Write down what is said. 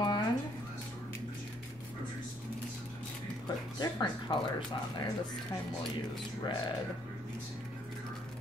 One. Put different colors on there. This time we'll use red.